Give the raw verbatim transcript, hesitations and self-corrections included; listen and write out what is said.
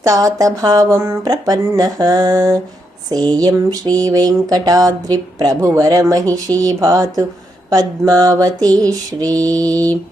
तात भावं प्रपन्नः सेयं श्रीवेङ्कटाद्रिप्रभुवरमहिषी भातु पद्मावती श्री।